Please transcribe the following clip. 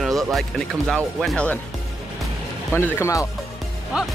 Gonna look like, and it comes out when, Helen? When does it come out? What?